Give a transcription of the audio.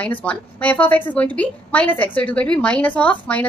Minus 1. My f of x is going to be minus x. So it is going to be minus of minus.